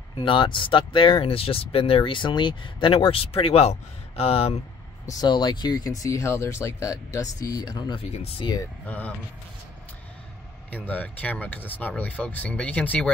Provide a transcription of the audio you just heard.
not stuck there and it's just been there recently, then it works pretty well. So like here you can see how there's like that dusty, I don't know if you can see it in the camera because it's not really focusing, but you can see where